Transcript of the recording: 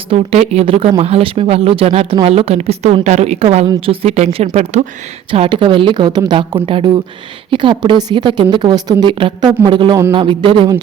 వస్తూ ఉంటే ఎదురుగా మహాలక్ష్మి వాళ్ళు, జనార్దన్ వాళ్ళు కనిపిస్తూ ఉంటారు. ఇక వాళ్ళని చూసి టెన్షన్ పడుతూ చాటుగా వెళ్ళి గౌతమ్ దాక్కుంటాడు. ఇక అప్పుడే సీత కిందకి వస్తుంది. రక్తపు మడుగులో ఉన్న విద్యాదేవిని.